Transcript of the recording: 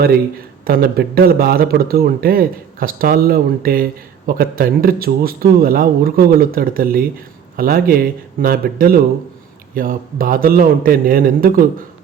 మరి తన బిడ్డలు బాధపడుతూ ఉంటే, కష్టాల్లో ఉంటే ఒక తండ్రి చూస్తూ ఎలా ఊరుకోగలుగుతాడు తల్లి? అలాగే నా బిడ్డలు బాధల్లో ఉంటే నేనెందుకు